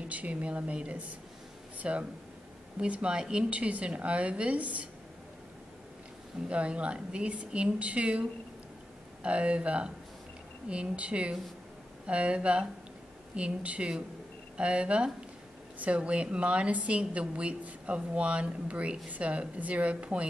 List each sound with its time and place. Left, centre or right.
0.1 s a woman's voice: right
6.5 s a woman's voice: right